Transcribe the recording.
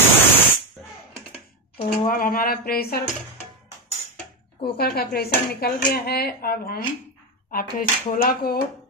तो अब हमारा प्रेशर कुकर का प्रेशर निकल गया है। अब हम अपने छोला को।